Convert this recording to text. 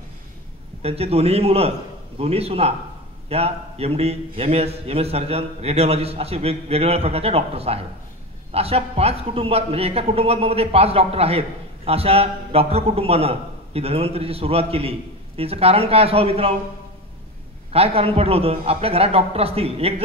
त्यांचे दोन्ही मुलं, दोन्ही सुना ह्या MD, MS, MS surgeon, radiologist असे वेगवेगळ्या प्रकारचे डॉक्टर्स आहेत. अशा पाच कुटुंबात, म्हणजे एका कुटुंबामध्ये पाच डॉक्टर आहेत. अशा डॉक्टर कुटुंबानं ही धन्वंतरीची सुरुवात केली. त्याचं कारण काय असावं मित्रांनो? काय कारण पडलं होतं? आपल्या घरात डॉक्टर असतील एक.